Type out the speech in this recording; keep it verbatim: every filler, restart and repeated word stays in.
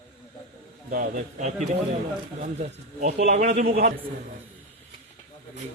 দাঁড়া দেখ আর কি দিচ্ছি। অত লাগবে না, তুই মুখে হাত।